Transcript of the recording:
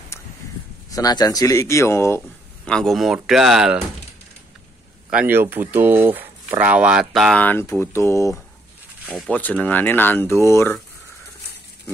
Senajan cilik iki yo nganggo modal. Kan yo butuh perawatan, butuh apa jenengane nandur.